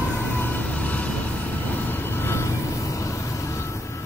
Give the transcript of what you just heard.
(no speech)